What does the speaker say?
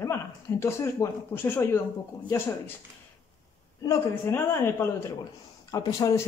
Alemana. Entonces, bueno, pues eso ayuda un poco, ya sabéis. No crece nada en el palo de trébol, a pesar de ser